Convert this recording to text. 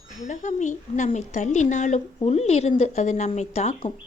உலகமே நம்மை தள்ளினாலும் உள்ளிருந்து அது நம்மை தாக்கும்.